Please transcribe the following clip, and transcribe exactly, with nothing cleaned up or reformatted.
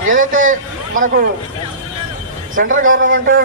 ఏదైతే మనకు central government.